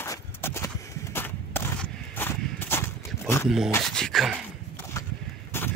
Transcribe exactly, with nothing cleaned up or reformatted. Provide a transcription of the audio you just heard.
Под мостиком.